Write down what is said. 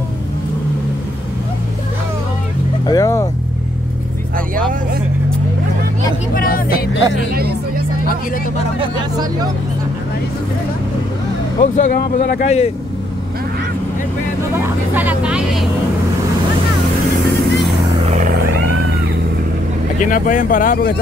Adiós. Adiós. ¿Y aquí para dónde? Aquí le tomaron. Ya salió. Oxxo, que vamos a pasar la calle. Vamos a la calle. Aquí no pueden parar porque está.